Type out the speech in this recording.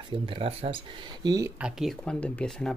De razas, y aquí es cuando empiezan a